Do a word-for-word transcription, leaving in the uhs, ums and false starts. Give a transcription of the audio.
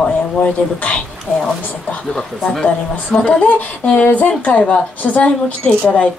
えー、思い出深い、えー、お店となっております。またね、えー、前回は取材も来ていただいて。